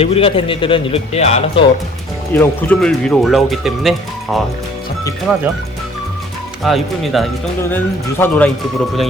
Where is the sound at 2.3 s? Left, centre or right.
Centre.